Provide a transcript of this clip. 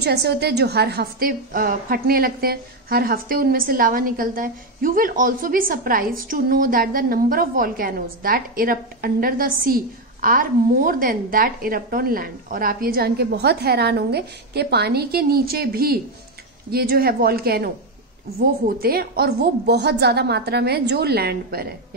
ऐसे होते हैं जो हर हफ्ते फटने लगते हैं, हर हफ्ते उनमें से लावा निकलता है। You will also be surprise to know that the number of volcanoes that erupt under the sea are more than that erupt on land. और आप ये जान के बहुत हैरान होंगे कि पानी के नीचे भी ये जो है वॉल्केनो वो होते हैं और वो बहुत ज्यादा मात्रा में जो लैंड पर है।